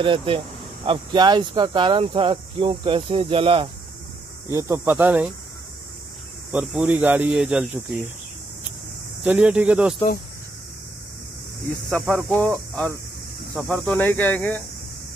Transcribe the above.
रहते हैं। अब क्या इसका कारण था, क्यों कैसे जला, ये तो पता नहीं, पर पूरी गाड़ी ये जल चुकी है। चलिए ठीक है दोस्तों, इस सफ़र को, और सफ़र तो नहीं कहेंगे,